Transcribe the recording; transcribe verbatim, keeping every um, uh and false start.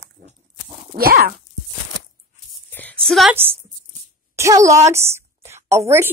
Yeah. So that's Kellogg's original.